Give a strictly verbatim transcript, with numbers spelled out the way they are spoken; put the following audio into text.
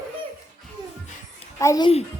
Alin.